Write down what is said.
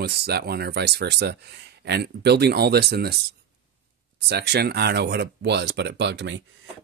Was that one or vice versa. And building all this in this section, I don't know what it was, but it bugged me.